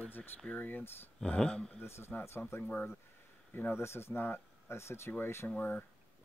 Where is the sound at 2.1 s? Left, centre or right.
Left.